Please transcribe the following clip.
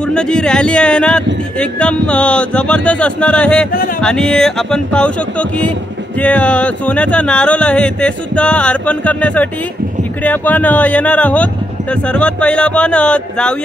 पूर्ण जी रॅली आहे ना ती एकदम जबरदस्त असणार आहे. आणि आपण पाहू शकतो की जे सोन्याचा नारोल आहे ते सुद्धा अर्पण करण्यासाठी इकडे आपण येणार आहोत. तर सर्वात पहिला आपण जाऊया.